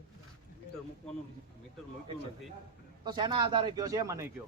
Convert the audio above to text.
Metre મૂકવાનું, metre મૂક્યું નથી. તો શેના આધારે કયો છે એ મને કયો.